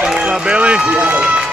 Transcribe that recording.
Good job, Bailey.